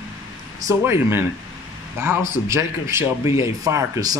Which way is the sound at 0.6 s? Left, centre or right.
Centre.